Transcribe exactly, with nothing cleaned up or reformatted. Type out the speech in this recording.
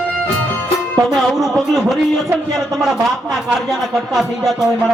તમે અવરું પગલું ભરી લ્યો છો ને ત્યારે તમારા બાપના કાળજાના કટકા થઈ જતા હોય મારા.